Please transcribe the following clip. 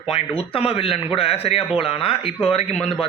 Point. உத்தம villain கூட சரியாக போகல. ஆனால் இப்போ வரைக்கும் வந்து.